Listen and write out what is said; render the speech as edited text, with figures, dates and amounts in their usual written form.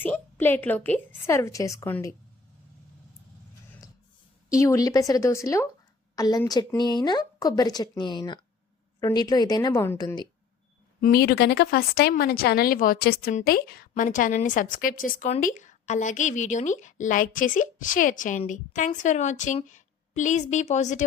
ప్లేట్లోకి సర్వ్ చేసుకోండి. ఈ ఉల్లి పెసర దోశలో అల్లం చట్నీ అయినా కొబ్బరి చట్నీ అయినా రెండిట్లో ఏదైనా బాగుంటుంది. మీరు గనక ఫస్ట్ టైం మన ఛానల్ని వాచ్ చేస్తుంటే మన ఛానల్ని సబ్స్క్రైబ్ చేసుకోండి. అలాగే ఈ వీడియోని లైక్ చేసి షేర్ చేయండి. Thanks for watching. Please be positive.